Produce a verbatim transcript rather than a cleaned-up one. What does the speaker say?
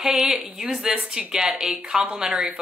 Hey, use this to get a complimentary